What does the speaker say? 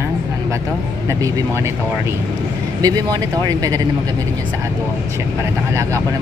Ano ba to? Na baby monitoring. Baby monitoring, pwede rin naman gamitin yun sa adult. Syempre, at ang alaga ko naman.